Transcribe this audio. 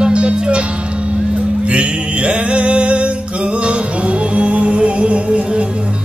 The anchor.